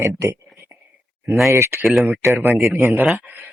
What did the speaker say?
ಇದ್ದೆ. ನಾ ಎಷ್ಟು ಕಿಲೋಮೀಟರ್ ಬಂದಿದ್ನಿ ಅಂದ್ರ.